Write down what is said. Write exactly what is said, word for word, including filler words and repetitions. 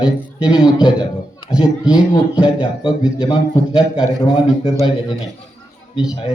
ते मी मुख्याध्यापक. असे तीन मुख्याध्यापक विद्यमान कुठल्याच कार्यक्रमाला मी तर पाहिलेले नाही. मी शाळेत.